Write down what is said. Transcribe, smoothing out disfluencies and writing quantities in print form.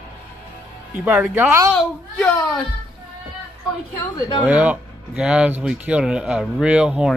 You better go. Oh, God! Oh, he kills it, don't Well, guys, we killed a real hornet.